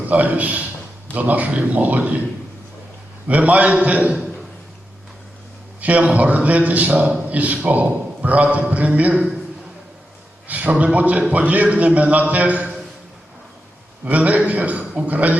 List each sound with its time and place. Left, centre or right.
0.1 s a man's voice: right
3.2 s a man's voice: right
5.8 s a man's voice: right
10.5 s a man's voice: right
14.0 s a man's voice: right